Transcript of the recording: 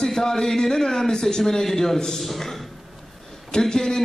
Tarihinin en önemli seçimine gidiyoruz. Türkiye'nin